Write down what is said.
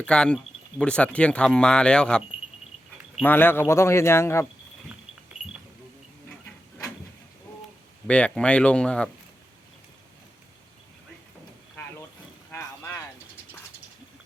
การบริษัทเที่ยงธรรมมาแล้วครับ มาแล้วก็บ่ต้องเฮ็ดหยังครับ แบกไม้ลงนะครับ ค่ารถค่าเอามา